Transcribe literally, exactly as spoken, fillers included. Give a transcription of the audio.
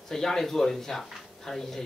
在压力作用下，它的一些。